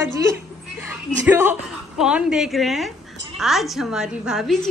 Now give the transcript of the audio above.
जी जो फोन देख रहे हैं, आज हमारी भाभी जी।